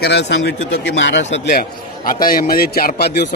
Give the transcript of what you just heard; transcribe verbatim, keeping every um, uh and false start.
करायला सांगू इच्छितो की महाराष्ट्रातल्या आता यामध्ये चार पाच दिवस.